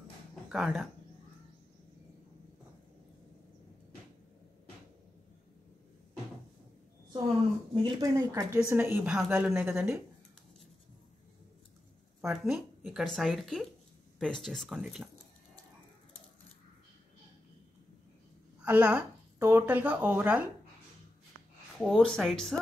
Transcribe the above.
కాడ. సో మిగిలిపోయిన ఈ కట్ చేసిన ఈ భాగాలు ఉన్నాయి కదండి, వాటిని ఇక్కడ సైడ్కి పేస్ట్ చేసుకోండి ఇట్లా. అలా టోటల్గా ఓవరాల్ 4 సైడ్స్.